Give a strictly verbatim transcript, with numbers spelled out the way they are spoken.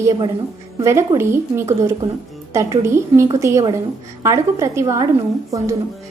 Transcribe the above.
ఇయ్యబడును, వెదకుడి మీకు దొరుకును, తట్టుడి మీకు తీయబడును, అడుగు ప్రతివాడును పొందును.